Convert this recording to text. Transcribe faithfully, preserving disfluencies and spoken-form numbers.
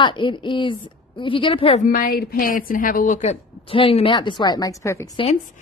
It is, if you get a pair of made pants and have a look at turning them out this way, it makes perfect sense.